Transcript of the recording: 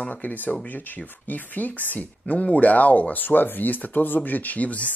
Naquele seu objetivo. E fixe num mural à sua vista todos os objetivos,